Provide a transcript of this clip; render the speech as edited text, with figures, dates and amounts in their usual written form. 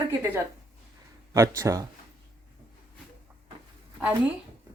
आहे त्याच्यात. आणि.